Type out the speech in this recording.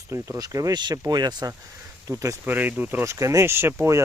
Стою трошки вище пояса, тут ось перейду трошки нижче пояса.